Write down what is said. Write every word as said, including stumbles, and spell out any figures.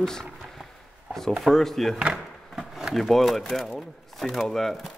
So first you, you boil it down. See how that